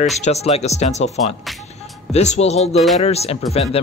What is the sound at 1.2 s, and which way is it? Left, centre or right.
Speech, centre.